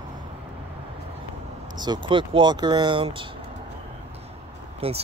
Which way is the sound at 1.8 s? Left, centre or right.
Centre.